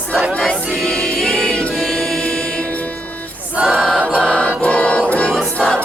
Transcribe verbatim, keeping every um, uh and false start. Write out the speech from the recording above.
На сіні. Слава Богу, слава.